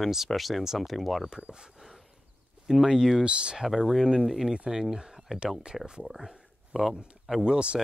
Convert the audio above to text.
Especially in something waterproof. In my use, have I ran into anything I don't care for? Well, I will say